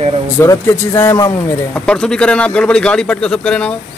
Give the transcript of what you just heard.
जरूरत की चीजें हैं मामू मेरे। अब परसों भी करें ना आप गड़बड़ी, गाड़ी पट के सब करें ना।